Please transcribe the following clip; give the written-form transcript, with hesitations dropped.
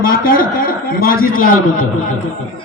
माकड माझीच लाल म्हणतो.